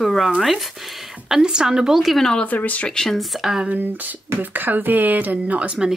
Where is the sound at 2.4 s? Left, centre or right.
Left.